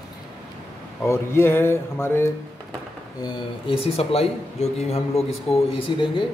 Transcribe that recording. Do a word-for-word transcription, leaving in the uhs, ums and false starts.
और ये है हमारे एसी सप्लाई, जो कि हम लोग इसको एसी देंगे।